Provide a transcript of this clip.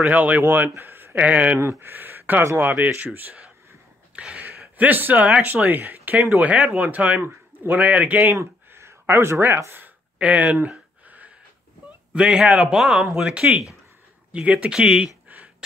The hell they want and causing a lot of issues. This actually came to a head one time when I had a game. I was a ref, and they had a bomb with a key. You get the key.